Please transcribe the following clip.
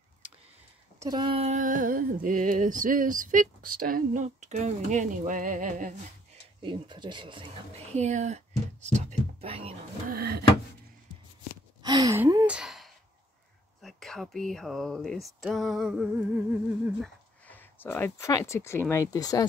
Ta-da! This is fixed and not going anywhere. You can put a little thing up here. Stop it banging on that. And the cubbyhole is done. So I practically made this as